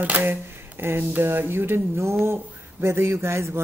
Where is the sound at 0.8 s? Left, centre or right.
Right.